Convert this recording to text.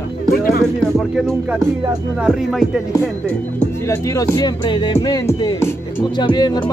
Pero a ver, dime, ¿por qué nunca tiras una rima inteligente? Si la tiro siempre de mente. Escucha bien, hermano.